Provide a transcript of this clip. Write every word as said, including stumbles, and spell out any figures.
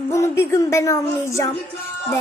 Bunu bir gün ben anlayacağım. Ve